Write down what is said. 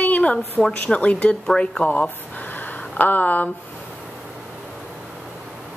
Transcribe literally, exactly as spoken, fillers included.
Unfortunately did break off. Um,